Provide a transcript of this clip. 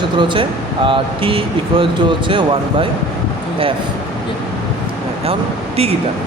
সূত্র হচ্ছে T equal to হচ্ছে 1/f। এখন টি কিতা?